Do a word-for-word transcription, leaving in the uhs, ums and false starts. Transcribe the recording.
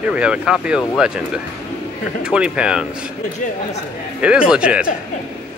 Here we have a copy of Legend for twenty pounds. Legit, honestly. It is legit.